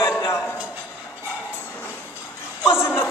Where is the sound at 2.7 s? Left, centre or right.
Left.